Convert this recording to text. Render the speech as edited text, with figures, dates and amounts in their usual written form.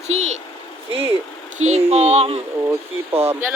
ขี้ ขี้ ขี้ปลอม โอ้ ขี้ปลอม เดี๋ยว